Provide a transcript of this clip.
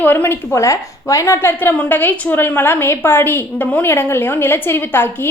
1 மணிக்கு போல வயநாட்டில் இருக்கிற முண்டகை, சூரல்மலா, மேப்பாடி இந்த 3 இடங்கள்லையும் நிலச்சரிவு தாக்கி